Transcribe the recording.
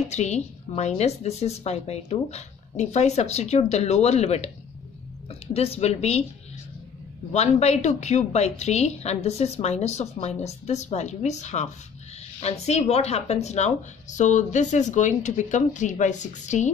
3 minus this is 5 by 2. If I substitute the lower limit, this will be 1 by 2 cube by 3, and this is minus of minus, this value is half. And see what happens now. So this is going to become 3 by 16.